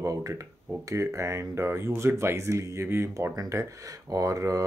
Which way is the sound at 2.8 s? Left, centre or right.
Right.